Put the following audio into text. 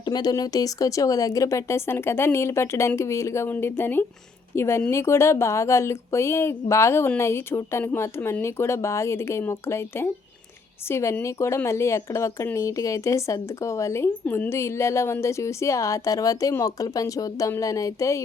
మీద ఉన్నవి తీసుకొచ్చి ఒక దగ్గర పెట్టేస్తాను కదా, నీళ్ళు పెట్టడానికి వీలుగా ఉండిద్దని. ఇవన్నీ కూడా బాగా అల్లుకుపోయి బాగా ఉన్నాయి చూడటానికి మాత్రం. అన్నీ కూడా బాగా ఎదిగాయి మొక్కలు అయితే. సో ఇవన్నీ కూడా మళ్ళీ ఎక్కడొక్కడ నీట్గా అయితే సర్దుకోవాలి. ముందు ఇల్లు ఎలా ఉందో చూసి ఆ తర్వాతే మొక్కల పని చూద్దాంలే అని అయితే.